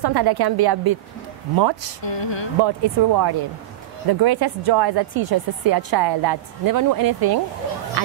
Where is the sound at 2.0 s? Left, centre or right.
Left.